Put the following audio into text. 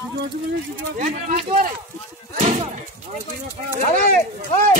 अरे।